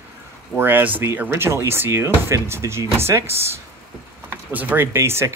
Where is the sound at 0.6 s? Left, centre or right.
Right.